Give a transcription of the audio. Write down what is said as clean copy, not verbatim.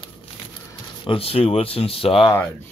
Let's see what's inside.